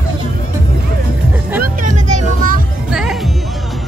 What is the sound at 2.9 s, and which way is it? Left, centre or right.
Music, centre.